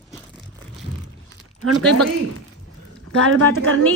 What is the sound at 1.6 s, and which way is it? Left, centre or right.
Speech, right.